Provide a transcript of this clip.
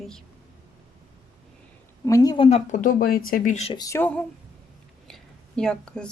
Мені вона подобається більше всього, як